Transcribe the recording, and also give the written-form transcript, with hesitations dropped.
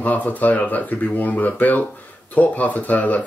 Half attire that could be worn with a belt, top half attire that